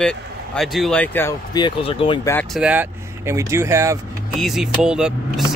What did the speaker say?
I do like how vehicles are going back to that, and we do have easy fold up.